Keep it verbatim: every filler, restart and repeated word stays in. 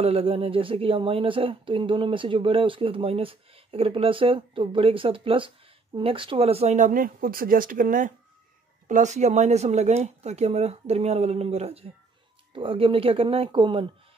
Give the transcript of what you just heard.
लगाना है। जैसे कि यहाँ माइनस है तो इन दोनों में से जो बड़ा है उसके साथ माइनस, अगर प्लस है तो बड़े के साथ प्लस। नेक्स्ट वाला साइन आपने खुद सजेस्ट करना है, प्लस या माइनस हम लगाएं ताकि हमारा दरमियान वाला नंबर आ जाए। तो आगे हमने क्या करना है, कॉमन।